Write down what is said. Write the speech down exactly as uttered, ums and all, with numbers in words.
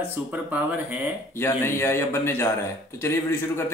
Super power है या नहीं है या बनने जा रहा है। तो चलिए वीडियो शुरू करते हैं।